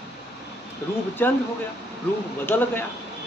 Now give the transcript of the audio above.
रूप चेंज हो गया, रूप बदल गया।